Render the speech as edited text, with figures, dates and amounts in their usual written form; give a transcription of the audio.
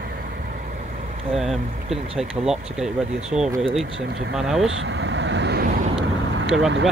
Didn't take a lot to get it ready at all, really, in terms of man hours. Go around the